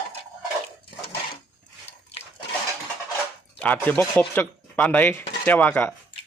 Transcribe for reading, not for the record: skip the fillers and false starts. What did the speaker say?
อาจจะบ่ครบจักปานใดแต่ว่าก็